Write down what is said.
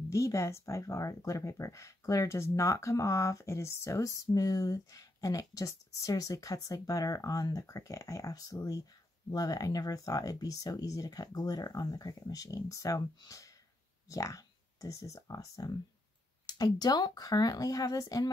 The best by far glitter paper. Glitter does not come off. It is so smooth and it just seriously cuts like butter on the Cricut. I absolutely love it. I never thought it'd be so easy to cut glitter on the Cricut machine. So yeah, this is awesome. I don't currently have this in